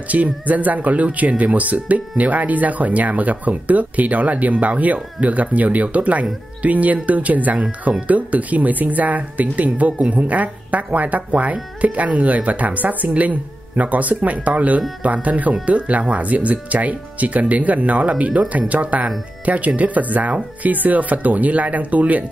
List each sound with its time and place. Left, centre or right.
0.1 s speech: right